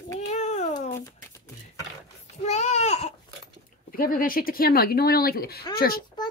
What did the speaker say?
Ew. You're gonna shake the camera. You know I don't like it. Shush.